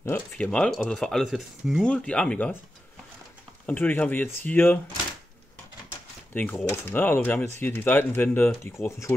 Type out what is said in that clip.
Ja, viermal. Also das war alles jetzt nur die Armigas. Natürlich haben wir jetzt hier den großen. Ne? Also wir haben jetzt hier die Seitenwände, die großen